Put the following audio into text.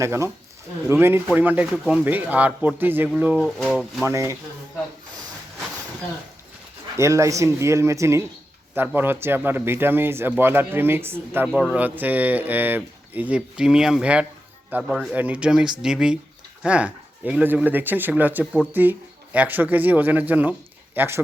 না কেন, রুমেনির পরিমাণটা একটু কমবে। আর প্রতি যেগুলো মানে এল লাইসিন, ডিএল মেথিনিন, তারপর হচ্ছে আপনার vitamin broiler premix, তারপর হচ্ছে এই যে প্রিমিয়াম ভ্যাট, তারপর নিউট্রামিক্স ডিবি, হ্যাঁ, এগুলো যেগুলো দেখছেন সেগুলো হচ্ছে প্রতি 100 কেজি ওজনের জন্য 100।